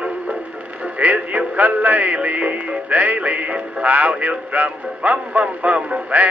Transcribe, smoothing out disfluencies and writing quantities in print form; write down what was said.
His ukulele daily, how he'll strum, bum, bum, bum.